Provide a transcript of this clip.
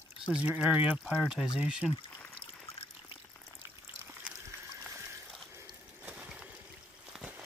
This is your area of pyritization.